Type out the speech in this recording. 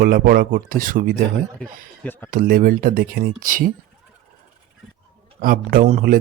খোলা পড়া করতে সুবিধে হয়। তো লেভেলটা দেখে নিচ্ছি, আপ ডাউন হলে।